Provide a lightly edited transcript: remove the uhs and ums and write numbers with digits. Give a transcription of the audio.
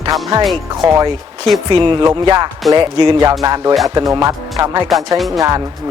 ทำให้คอยคีบฟินล้มยากและยืนยาวนานโดยอัตโนมัติทำให้การใช้งาน